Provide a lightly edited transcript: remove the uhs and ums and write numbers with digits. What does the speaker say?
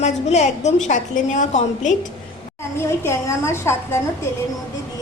মাছগুলো একদম সাঁতলে নেওয়া কমপ্লিট। আমি ওই ট্যাংরা মাছ সাঁতলানো তেলের মধ্যে দিয়ে